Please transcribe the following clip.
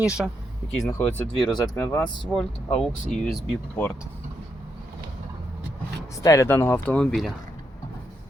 Ніша, в якій знаходяться дві розетки на 12 вольт, AUX і USB порт. Стеля даного автомобіля.